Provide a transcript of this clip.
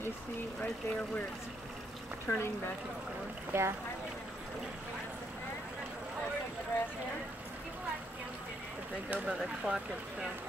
You see right there where it's turning back and forth? Yeah. If they go by the clock itself.